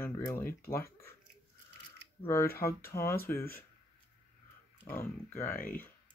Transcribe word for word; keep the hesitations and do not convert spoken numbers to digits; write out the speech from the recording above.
Really black road hug ties with um grey.